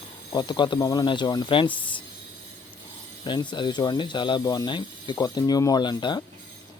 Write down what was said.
కొత్త కొత్త బొమ్మలు ఉన్నాయి చూడండి ఫ్రెండ్స్. ఫ్రెండ్స్, అది చూడండి, చాలా బాగున్నాయి. ఇది కొత్త న్యూ మోడల్ అంట.